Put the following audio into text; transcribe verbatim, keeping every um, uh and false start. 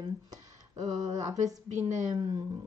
uh, aveți bine.